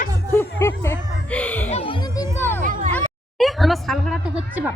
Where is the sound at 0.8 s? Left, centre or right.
Centre.